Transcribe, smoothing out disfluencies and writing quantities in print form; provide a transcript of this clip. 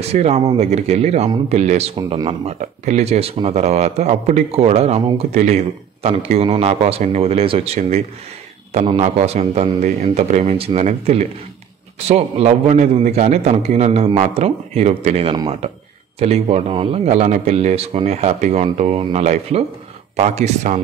రామం దగ్గరికి వెళ్ళి రామును పెళ్లి చేసుకుంటుంది అనమాట. పెళ్లి చేసుకున్న తర్వాత అప్పటికి కూడా రామంకు తెలియదు తన క్యూను నా కోసం ఎన్ని వదిలేసి వచ్చింది, తను నా కోసం ఎంత ఉంది, ఎంత ప్రేమించింది అనేది తెలియదు. సో లవ్ అనేది ఉంది కానీ తన క్యూన్ అనేది మాత్రం హీరోకి తెలియదు అనమాట. తెలియకపోవడం వల్ల ఇంకా అలానే పెళ్లి చేసుకొని హ్యాపీగా ఉంటూ ఉన్న లైఫ్లో పాకిస్తాన్.